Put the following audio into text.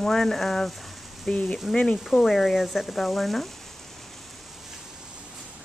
One of the many pool areas at the Belluna.